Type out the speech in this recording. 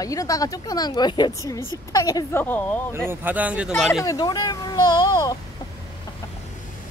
이러다가 쫓겨난 거예요, 지금 이 식당에서. 여러분, 바다황제도 많이 식당에서 왜 노래를 불러?